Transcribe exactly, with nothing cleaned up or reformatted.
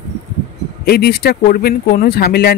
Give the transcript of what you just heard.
এই ডিশটা করবেন, কোনো ঝামেলা।